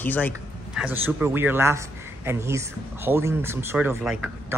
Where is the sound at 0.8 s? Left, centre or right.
Centre.